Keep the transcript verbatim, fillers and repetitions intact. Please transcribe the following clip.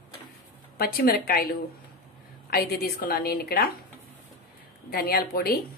పచ్చిమిరపకాయలు ఐదు తీసుకున్నాను నేను ఇక్కడ, ధనియాల పొడి.